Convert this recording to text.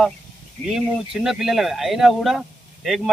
మేము చిన్న పిల్లలమే అయినా కూడా.